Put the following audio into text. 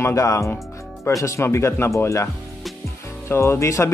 Magaang versus mabigat na bola. So, di sa